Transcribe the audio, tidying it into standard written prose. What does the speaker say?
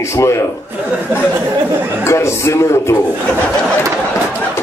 שמע, גרזנו אותו.